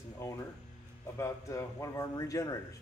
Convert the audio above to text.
Owner about one of our marine generators.